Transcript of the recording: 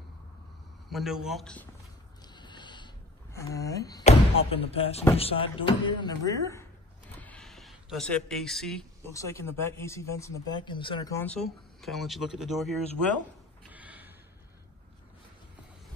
Window locks. All right, hop in the passenger side door here in the rear. Does have AC, looks like in the back, AC vents in the back in the center console. Kind of let you look at the door here as well.